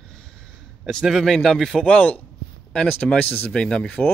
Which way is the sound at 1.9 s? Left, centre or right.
Left.